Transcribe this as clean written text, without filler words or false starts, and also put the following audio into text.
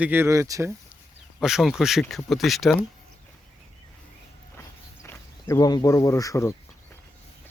দিকে রয়েছে অসংখ্য শিক্ষা প্রতিষ্ঠান এবং বড় বড় সড়ক।